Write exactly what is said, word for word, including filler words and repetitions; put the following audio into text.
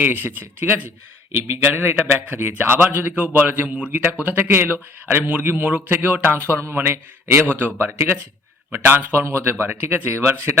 এসেছে, ঠিক আছে? এই বিজ্ঞানীরা এটা ব্যাখ্যা দিয়েছে। আবার যদি কেউ বলে যে মুরগিটা কোথা থেকে এলো, আরে মুরগি মোরগ থেকেও ট্রান্সফর্ম মানে এ হতেও পারে, ঠিক আছে, ট্রান্সফর্ম হতে পারে, ঠিক আছে? এবার সেটা।